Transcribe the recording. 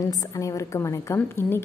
Friends, அனைவருக்கும் வணக்கம். இன்றைக்கி